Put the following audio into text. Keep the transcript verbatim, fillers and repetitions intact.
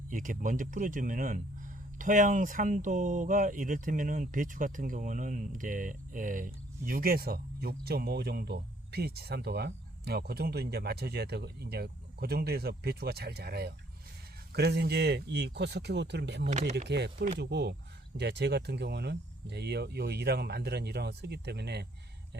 이렇게 먼저 뿌려주면은 토양 산도가 이를테면은 배추 같은 경우는 이제 예, 육에서 육 점 오 정도 pH 산도가 어, 그 정도 이제 맞춰줘야 되고, 이제 그 정도에서 배추가 잘 자라요. 그래서 이제 이 석회고토를 맨 먼저 이렇게 뿌려주고, 이제 제 같은 경우는 이제 이, 요 이랑을 만들은 이랑을 쓰기 때문에.